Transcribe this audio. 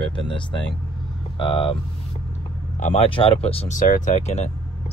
Ripping this thing. I might try to put some Ceratec in it.